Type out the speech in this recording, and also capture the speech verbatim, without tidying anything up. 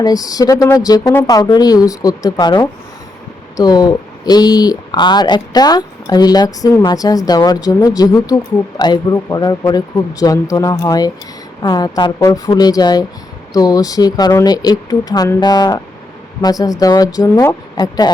মানে সেটা তোমরা যে কোনো পাউডারই ইউজ করতে পারো। তো এই আর একটা রিল্যাক্সিং ম্যাসাজ দেওয়ার জন্য, যেহেতু খুব আইব্রো করার পরে খুব যন্ত্রণা হয়, তারপর ফুলে যায়, তো সে কারণে একটু ঠান্ডা ম্যাসাজ দেওয়ার জন্য একটা।